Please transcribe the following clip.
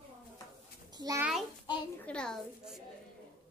Klein en groot.